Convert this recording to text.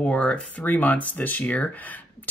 For 3 months this year.